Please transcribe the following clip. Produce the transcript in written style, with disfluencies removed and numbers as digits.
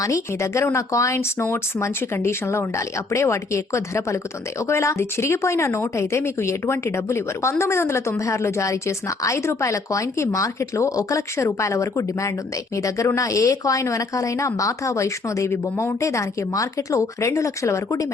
కానీ మీ దగ్గర ఉన్న కాయిన్స్, నోట్స్ మంచి కండిషన్ లో ఉండాలి. అప్పుడే వాటికి ఎక్కువ ధర పలుకుతుంది. ఒకవేళ అది చిరిగిపోయిన నోట్ అయితే మీకు ఎటువంటి డబ్బులు ఇవ్వరు. 1996లో జారీ చేసిన 5 రూపాయల కాయిన్ కి మార్కెట్ లో 1 లక్ష రూపాయల వరకు డిమాండ్ ఉంది. మీ దగ్గర ఉన్న ఏ కాయిన్ వెనకాలైనా మాతా వైష్ణోదేవి బొమ్మ ఉంటే దానికి మార్కెట్ లో 2 లక్షల వరకు డిమాండ్.